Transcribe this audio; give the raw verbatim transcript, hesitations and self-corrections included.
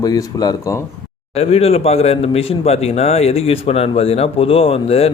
யூஸ்ஃபுல்லாக இருக்கும். இந்த வீடியோவில் பார்க்குற இந்த மிஷின் பார்த்தீங்கன்னா எதுக்கு யூஸ் பண்ணான்னு பார்த்தீங்கன்னா, பொதுவாக வந்து.